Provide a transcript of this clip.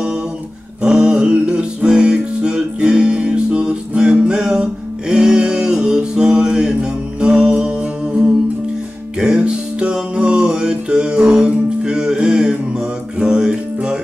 Alles wechselt Jesus nimmer, Ehre seinem Namen. Gestern, heute und für immer gleich bleibt.